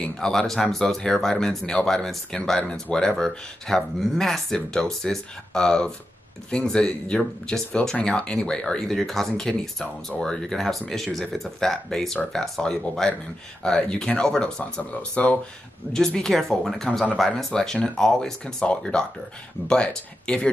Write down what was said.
A lot of times those hair vitamins, nail vitamins, skin vitamins, whatever, have massive doses of things that you're just filtering out anyway, or either you're causing kidney stones or you're gonna have some issues if it's a fat-based or a fat-soluble vitamin. You can overdose on some of those. So just be careful when it comes down to vitamin selection and always consult your doctor. But if you're